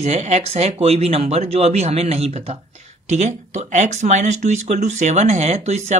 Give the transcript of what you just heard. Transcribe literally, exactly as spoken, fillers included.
है, x है कोई भी नंबर जो अभी हमें नहीं पता, ठीक है। तो x minus two equal to seven है, तो इससे।